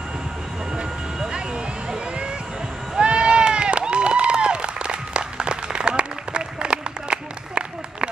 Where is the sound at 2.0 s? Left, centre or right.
Right.